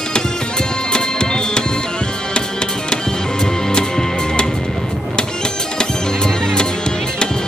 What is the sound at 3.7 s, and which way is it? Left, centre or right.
Music, centre.